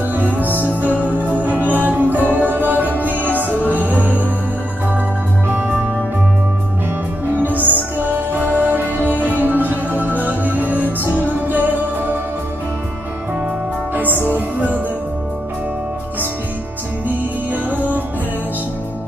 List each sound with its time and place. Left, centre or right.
0.1 s music: right
5.5 s music: right
7.3 s music: right
14.2 s music: right